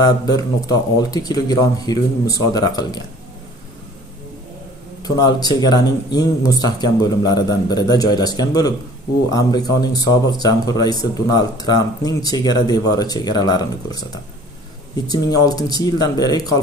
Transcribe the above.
Va 1.6 kilogramm heroin musodara qilgan. Tunnel chegaraning eng mustahkam bo'limlaridan birida joylashgan bo'lib, u Amerikaning sobiq jamhur raisi Donald Trampning chegara devori chegaralarini ko'rsatadi. 2006-yildan beri.